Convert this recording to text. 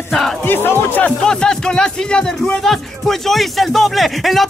Hizo muchas cosas con la silla de ruedas, pues yo hice el doble en la